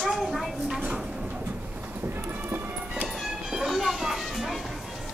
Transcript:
へ参ります。扉が閉まります。